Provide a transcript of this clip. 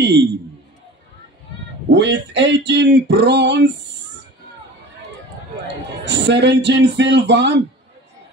With 18 bronze, 17 silver.